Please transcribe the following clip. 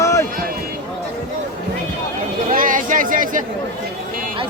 আইসে আইসে আইসে।